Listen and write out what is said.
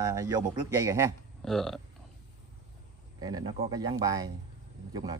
Vô một nước dây rồi ha. Rồi. Cây này nó có cái dáng bay, nói chung là.